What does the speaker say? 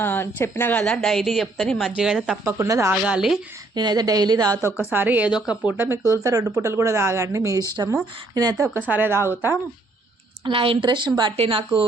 చెప్పినా కదా డైలీ చెప్తాను, ఈ మజ్జిగ అయితే తప్పకుండా తాగాలి. నేనైతే డైలీ తాగుతా ఒక్కసారి, ఏదో ఒక పూట, మీకు కుదిరితే 2 పూటలు కూడా తాగండి, మీ ఇష్టము. నేనైతే ఒక్కసారే తాగుతా, నా ఇంట్రెస్ట్ని బట్టి నాకు.